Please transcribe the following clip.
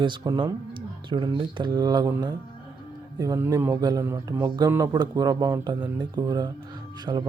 వేసుకున్నాం. చూడండి తెల్లగా ఉన్నాయి. ఇవన్నీ మొగ్గలు అనమాట. మొగ్గ ఉన్నప్పుడు కూర బాగుంటుందండి. కూర చాలా.